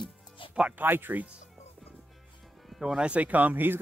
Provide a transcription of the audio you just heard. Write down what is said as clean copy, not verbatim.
Pot pie treats. So when I say come, he's